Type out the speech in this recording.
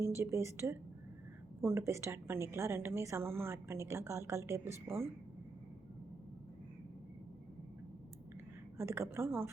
இஞ்சி பேஸ்ட்டு, பூண்டு paste add பண்ணிக்கலாம். ரெண்டுமே சமமாக ஆட் பண்ணிக்கலாம். கால் கால் டேபிள் ஸ்பூன். அதுக்கப்புறம் ஆஃப்.